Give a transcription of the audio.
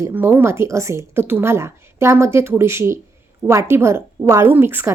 मऊ माती असेल तर तुम्हाला त्यामध्ये थोडीशी वाटीभर वाळू मिक्स.